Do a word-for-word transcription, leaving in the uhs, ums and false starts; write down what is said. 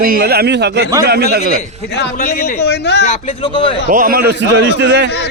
आम्ही साखर तुम्ही आम्ही साखर. हे तिथे बोलायला गेले, हे आपलेच लोक होय. हो, आम्हाला रस्ते रजिस्टर आहे.